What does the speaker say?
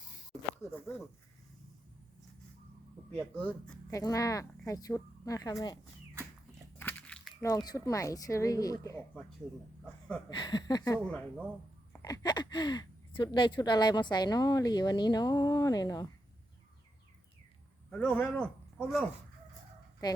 คือดอกเรื่อง เปียกเกิน แต่งหน้าใส่ชุดนะคะแม่ ลองชุดใหม่เชอรี่ ไม่รู้ว่าจะออกมาเชิงไหน ส่งไหนเนาะ ชุดได้ชุดอะไรมาใส่เนาะหลีวันนี้เนาะเนี่ยเนาะ เอาลงแม่ลงก้มลง แต่